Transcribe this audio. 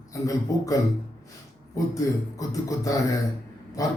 Uncle பூக்கள் பூத்து கொத்து கொத்தாக.